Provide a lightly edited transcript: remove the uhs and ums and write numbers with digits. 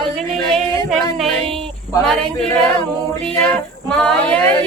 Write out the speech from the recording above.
தன்னை மறைந்திட மூடிய மாய.